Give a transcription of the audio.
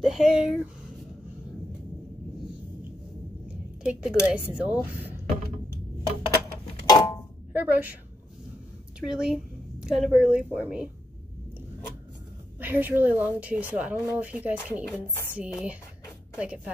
The hair. Take the glasses off. Hairbrush. It's really kind of early for me. My hair's really long too, so I don't know if you guys can even see, like, if I